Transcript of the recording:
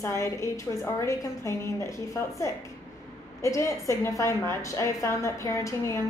H was already complaining that he felt sick. It didn't signify much. I have found that parenting a young